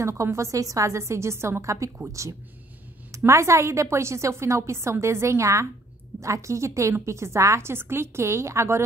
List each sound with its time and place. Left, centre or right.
0.0 s a woman's voice: right